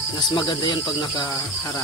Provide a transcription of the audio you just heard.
Mas maganda yan pag nakaharap.